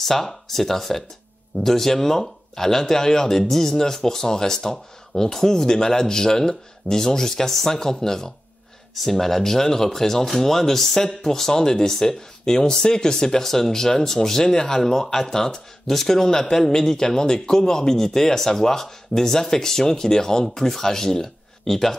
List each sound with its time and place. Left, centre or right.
0.0 s speech: centre
9.0 s speech: centre